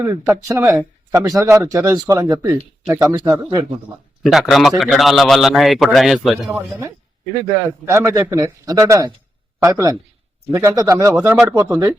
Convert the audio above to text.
తక్షణమే కమిషనర్ గారు చర్య తీసుకోవాలని చెప్పి నేను కమిషనర్ వేడుకుంటున్నాను. అంటే అక్రమ కట్టడాల వల్లనే ఇప్పుడు డ్రైనేజ్ వల్లనే ఇది డ్యామేజ్ అయిపోయినాయి, అంటే pipe line. ఎందుకంటే దాని మీద వజన పడిపోతుంది.